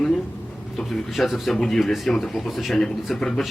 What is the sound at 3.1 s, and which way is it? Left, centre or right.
Speech, centre.